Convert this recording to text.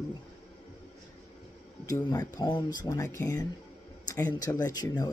do my poems when I can and to let you know.